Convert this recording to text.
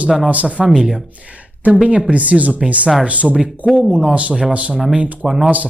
Da nossa família. Também é preciso pensar sobre como o nosso relacionamento com a nossa